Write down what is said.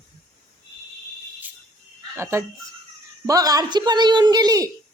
आता बघ, आरची पण येऊन गेली.